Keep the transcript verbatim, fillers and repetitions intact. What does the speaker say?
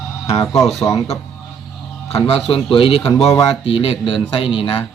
หาเก้าสองกับ ขันว่าส่วนตัวที่ขันบ่ว่าตีเลขเดินไส้นี่นะ